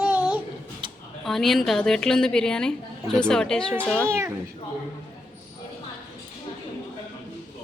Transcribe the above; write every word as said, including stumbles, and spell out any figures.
Onion కాదు. ఎట్లుంది బిర్యానీ? చూసావా? టేస్ట్ చూసావా? ఒక్క నిమిషం.